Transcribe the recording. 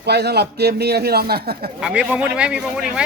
ไปสำหรับเกมนี้นะพี่น้องนะ มีประมูลอีกไหมมีประมูลอีกไหม